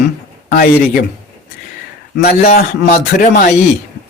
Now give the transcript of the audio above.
ആയിരിക്കും. നല്ല മധുരമായി.